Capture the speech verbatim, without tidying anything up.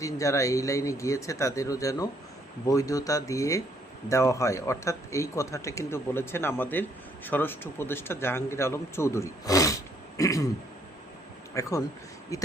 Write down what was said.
যারা এই লাইনে গিয়েছে তাদেরও যেন বৈধতা দিয়ে দেওয়া হয়। অর্থাৎ এই কথাটা কিন্তু বলেছেন আমাদের স্বরাষ্ট্র উপদেষ্টা জাহাঙ্গীর আলম চৌধুরী। এখন।